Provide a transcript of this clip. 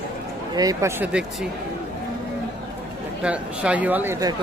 এই পাশে দেখছি একটা শাহিওয়াল, এটা একটু।